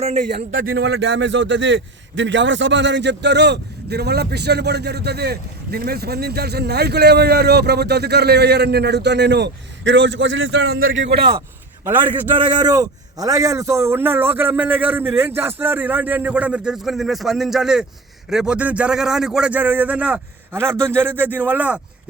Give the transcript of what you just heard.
ఎంత దీనివల్ల డ్యామేజ్ అవుతుంది, దీనికి ఎవరు సమాధానం చెప్తారు, దీనివల్ల ఫిష్ చనిపోవడం జరుగుతుంది, దీని మీద స్పందించాల్సిన నాయకులు ఏమయ్యారు, ప్రభుత్వ అధికారులు ఏమయ్యారని నేను అడుగుతాను. నేను ఈరోజు క్వశ్చన్ ఇస్తాను అందరికీ కూడా. మల్లాడి కృష్ణారావు గారు, అలాగే ఉన్న లోకల్ ఎమ్మెల్యే గారు, మీరు ఏం చేస్తున్నారు, ఇలాంటివన్నీ కూడా మీరు తెలుసుకుని దీని మీద స్పందించాలి. రేపొద్దున జరగరాని కూడా ఏదైనా అనర్థం జరిగితే దీనివల్ల.